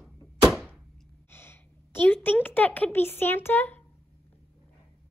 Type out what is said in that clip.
Do you think that could be Santa?